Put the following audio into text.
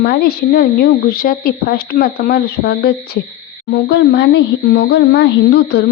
મારી channel new Gujarati ફાસ્ટમાં તમારું સ્વાગત છે. મોગલમાં હિન્દુ ધર્મ.